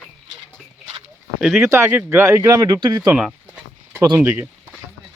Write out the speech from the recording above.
এদিকে তো আগে এই গ্রামে ঢুকতে দিত না প্রথম দিকে।